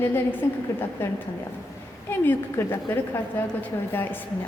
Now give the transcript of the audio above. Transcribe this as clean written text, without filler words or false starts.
Larynx'in kıkırdaklarını tanıyalım. En büyük kıkırdakları cartilago thyroidea ismini